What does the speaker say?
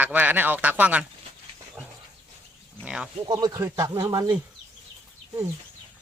ตักไปอันนี้ออกตักขว้างกัน ไม่เอา กูก็ไม่เคยตักนะมันนี่